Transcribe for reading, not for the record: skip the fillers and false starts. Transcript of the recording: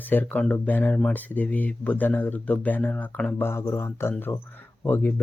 ಸೇರ್ಕೊಂಡು banner ಮಾಡಿಸಿದ್ದೀವಿ, ಬುದ್ಧನಗರದ್ದು banner ಹಾಕೋಣ ಬಾ ಗುರು ಅಂತಂದರು. ಹೋಗಿ.